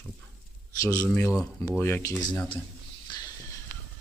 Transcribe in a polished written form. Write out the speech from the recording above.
Щоб зрозуміло було, як її зняти.